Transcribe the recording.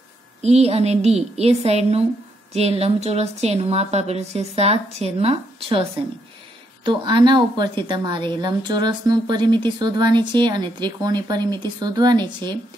ઈ અને ડી એ સાઈડનું જે લંબચોરસ છે એનું માપ આપેલું છે 7 છેદમાં 6 સેમી. તો આના ઉપરથી તમારે લંબચોરસનું પરિમિતિ શોધવાની છે અને ત્રિકોણની પરિમિતિ શોધવાની છે.